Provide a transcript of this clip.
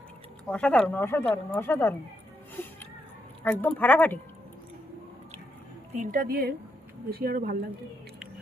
অসাধারণ অসাধারণ অসাধারণ, একদম ফাটাফাটি। তিলটা দিয়ে বেশি আরো ভালো লাগছে।